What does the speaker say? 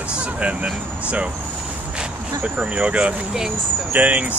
And then, so, Bikram Yoga. Gangsta.